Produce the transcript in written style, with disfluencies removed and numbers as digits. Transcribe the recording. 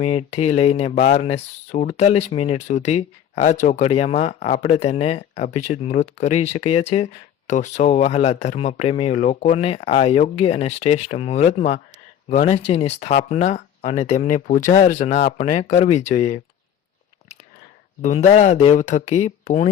મિનિટથી લઈને 12:47 સુધી આ ચોઘડિયામાં આપણે તેને અભિજીત મુહૂર્ત કરી શકીએ છીએ. તો સૌ વહાલા ધર્મપ્રેમી લોકોને આ યોગ્ય અને શ્રેષ્ઠ મુહૂર્તમાં ગણેશજીની સ્થાપના અને તેમની પૂજા અર્ચના આપણે કરવી જોઈએ. દુંદાળા દેવ થકી પુણ્ય.